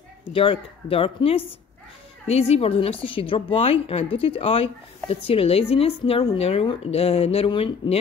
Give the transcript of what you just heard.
Dark, darkness. Lazy برضو نفس الشيء، drop y and put it I، بتصير laziness. Narrow, narrowness.